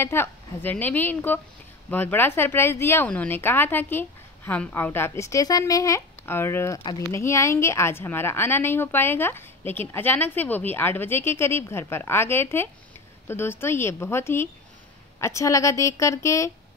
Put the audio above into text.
था। हस्बैंड ने भी इनको बहुत बड़ा सरप्राइज़ दिया। उन्होंने कहा था कि हम out of station में हैं और अभी नहीं आएंगे, आज हमारा आना नहीं हो पाएगा, लेकिन अचानक से वो भी 8 बजे के करीब घर पर आ गए थे। तो दोस्तों ये बहुत ही अच्छा लगा देख करके।